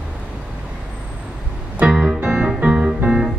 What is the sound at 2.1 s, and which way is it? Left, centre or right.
Music, right.